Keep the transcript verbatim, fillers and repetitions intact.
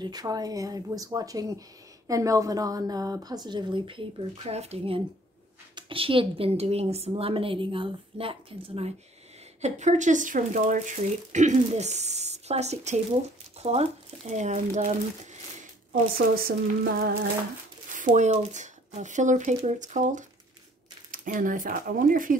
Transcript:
A try. I was watching Ann Melvin on uh, Positively Papercrafting, and she had been doing some laminating of napkins, and I had purchased from Dollar Tree this plastic tablecloth and um, also some uh, foiled uh, filler paper, it's called. And I thought, I wonder if you